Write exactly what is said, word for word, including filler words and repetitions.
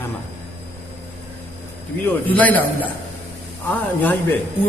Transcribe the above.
မှာတပည့်တော် လူလိုက်လာဘူးလား။ အာအများကြီးပဲ။ ဦး။